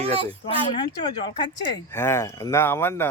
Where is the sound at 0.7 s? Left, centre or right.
Centre.